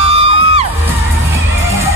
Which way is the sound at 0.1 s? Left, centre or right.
Left.